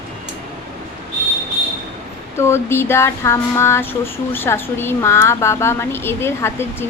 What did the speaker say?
তো দিদা, ঠাম্মা, শ্বশুর, শাশুড়ি, মা, বাবা, মানে এদের হাতের জিনিস।